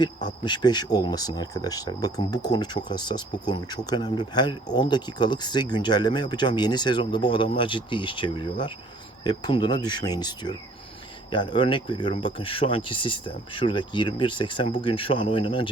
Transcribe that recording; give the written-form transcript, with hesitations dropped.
21.65 olmasın arkadaşlar. Bakın bu konu çok hassas, bu konu çok önemli. Her 10 dakikalık size güncelleme yapacağım. Yeni sezonda bu adamlar ciddi iş çeviriyorlar ve punduna düşmeyin istiyorum. Yani örnek veriyorum, bakın şu anki sistem şuradaki 21.80 bugün şu an oynanan.